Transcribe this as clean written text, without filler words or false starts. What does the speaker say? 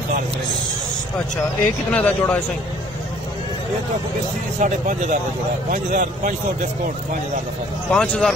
अच्छा, ये कितने का जोड़ा है सही? ये तो आपको 5,500 का जोड़ा, 5,500 डिस्काउंट, 5,000 का। 5,000।